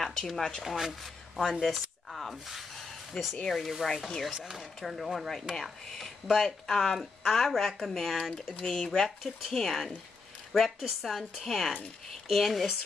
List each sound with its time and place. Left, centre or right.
0.0 s speech: centre
0.7 s speech: centre
1.6 s a sound: centre
2.3 s speech: centre
4.3 s speech: centre
4.8 s speech: centre